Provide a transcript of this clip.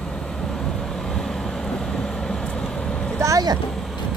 Kita ai nhỉ?